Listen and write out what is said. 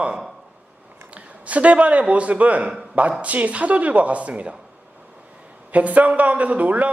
스데반의 모습은 마치 사도들과 같습니다. 백성 가운데서 놀라운